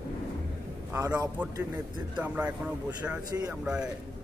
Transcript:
আর অপরটির নেতৃত্বে আমরা এখনো বসে আছি। আমরা।